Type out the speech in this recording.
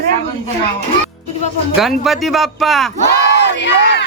Ganpati Bappa.